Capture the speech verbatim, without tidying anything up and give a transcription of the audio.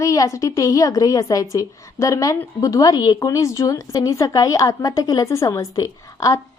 यासाठी तेही आग्रही असायचे. दरम्यान बुधवारी एकोणीस जून त्यांनी सकाळी आत्महत्या केल्याचे समजते. आत.